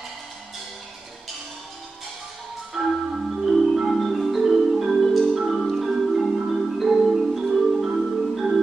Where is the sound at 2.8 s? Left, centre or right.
Centre.